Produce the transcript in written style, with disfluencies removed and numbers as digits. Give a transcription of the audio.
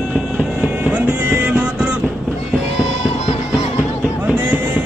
Vande Mataram, Vande.